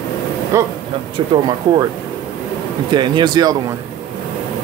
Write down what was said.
Oh, I tripped over my cord. Okay, and here's the other one.